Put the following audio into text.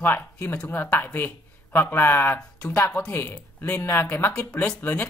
Thoại khi mà chúng ta tải về, hoặc là chúng ta có thể lên cái marketplace lớn nhất.